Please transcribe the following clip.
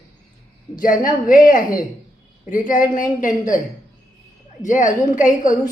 ज्यांना वेळ आहे रिटायरमेंटनंतर, जे अजून काही करू.